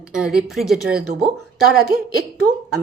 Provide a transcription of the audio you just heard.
রেফ্রিজারেটরে দেবো। তার আগে একটু আমি